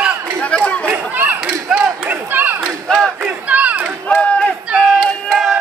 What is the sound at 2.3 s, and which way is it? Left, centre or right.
Battle cry, right.